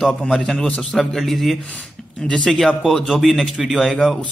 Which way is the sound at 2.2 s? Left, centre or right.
Centre.